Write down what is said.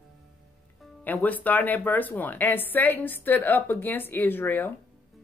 And we're starting at verse 1. And Satan stood up against Israel.